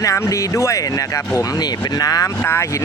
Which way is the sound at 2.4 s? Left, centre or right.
Left.